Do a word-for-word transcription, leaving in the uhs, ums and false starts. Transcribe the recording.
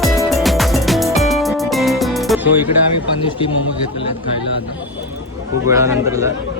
So इकडे आम्ही paneer steam momos घेतलेले आहेत खायला आता खूप वेळानंतर.